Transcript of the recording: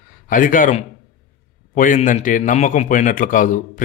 అధికారం పోయిందంటే నమ్మకం పోయినట్లు కాదు.